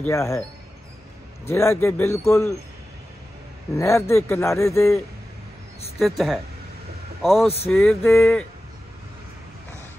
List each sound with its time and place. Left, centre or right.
0.0 s a man's voice: centre
1.5 s a man's voice: centre
3.7 s a man's voice: centre
5.9 s male singing: centre
7.2 s a man's voice: centre
7.4 s speech: left
7.7 s male singing: centre